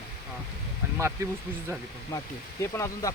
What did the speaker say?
हां, आणि माती भुसभुशीत झाली पण. माती ते पण अजून.